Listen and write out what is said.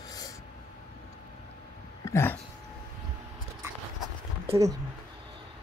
这个什么？